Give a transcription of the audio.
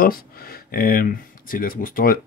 Si les gustó.